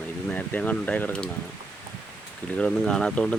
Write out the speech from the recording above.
ഇത് നേരത്തെ എങ്ങാണ്ട് ഉണ്ടായി കിടക്കുന്നതാണ്. കിളികളൊന്നും കാണാത്തതുകൊണ്ട്.